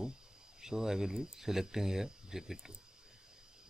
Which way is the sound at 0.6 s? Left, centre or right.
Centre.